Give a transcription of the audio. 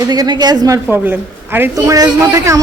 এদিকে নাকি অ্যাজমার প্রবলেম। আর এই তোমার অ্যাজমা থেকে আমার।